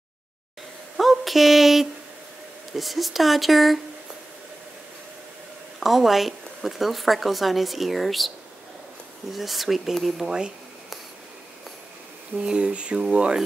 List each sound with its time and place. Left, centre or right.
0.9 s a sound: centre
2.7 s speech: centre
5.8 s speech: centre
9.3 s speech: centre
12.4 s speech: centre